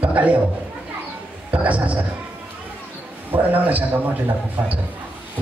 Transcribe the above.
Mpaka leo, mpaka sasa. Mbona naona changamoto inakufuata?